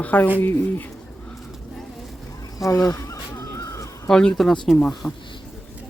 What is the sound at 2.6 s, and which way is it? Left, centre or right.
Speech, left.